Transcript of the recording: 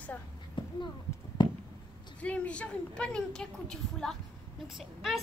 Ça. Non. Je l'ai mis genre une panenka coup du foulard. Donc c'est un.